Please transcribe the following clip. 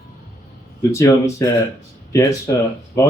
Rzuciło mi się pierwsze w